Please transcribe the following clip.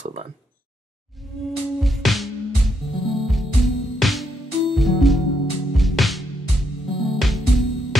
Then.